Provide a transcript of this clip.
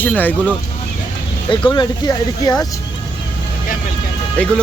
না এগুলো, এই কবির, এটা কি হাঁস? এগুলো।